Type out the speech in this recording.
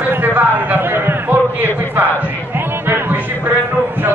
Valida per molti equipaggi, per cui si preannuncia.